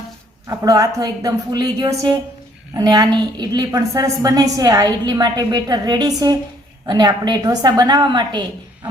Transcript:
આપણો આથો એકદમ ફૂલી ગયો છે અને આની ઈડલી પણ સરસ બને છે. આ ઈડલી માટે બેટર રેડી છે અને આપણે ઢોસા બનાવવા માટે.